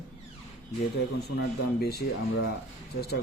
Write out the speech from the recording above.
যেহেতু এখন সোনার দাম বেশি, আমরা চেষ্টা।